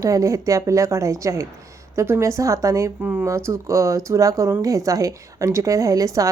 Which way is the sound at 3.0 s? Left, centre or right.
Right.